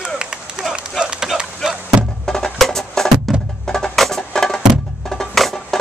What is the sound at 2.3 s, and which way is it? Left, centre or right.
Music, centre.